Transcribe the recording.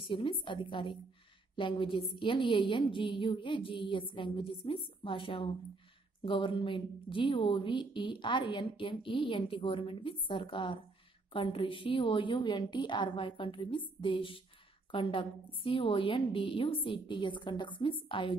Means आधिकारिक। Languages LANGUAGES languages means भाषाओं। Government GOVERNMENT government means सरकार। Country COUNTRY country means देश। Conduct CONDUCTS conducts means आयोजन।